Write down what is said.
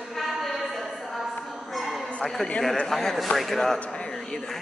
I couldn't get it. I had to break it up. Tire either.